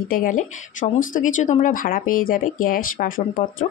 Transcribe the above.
নিতে গেলে সমস্ত কিছু তোমরা ভাড়া পেয়ে যাবে, গ্যাস, বাসনপত্র।